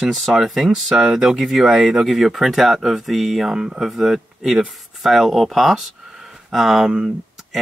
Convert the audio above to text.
Side of things. So they'll give you a printout of the either fail or pass.